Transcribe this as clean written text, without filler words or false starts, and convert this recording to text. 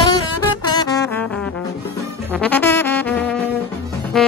(no speech)